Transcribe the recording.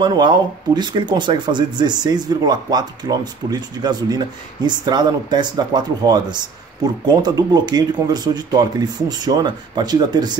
Manual, por isso que ele consegue fazer 16,4 km por litro de gasolina em estrada no teste da quatro rodas, por conta do bloqueio de conversor de torque. Ele funciona a partir da terceira